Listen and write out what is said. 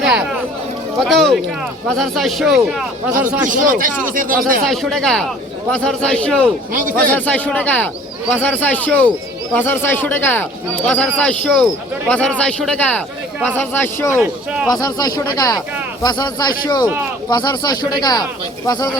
কত? 5400, 5400, 5400 টাকা, 5400, 5400 টাকা, 5400, 5400 টাকা, 5400, 5400 টাকা, 5400, 5400 টাকা, 5400, 5400 টাকা, 5000।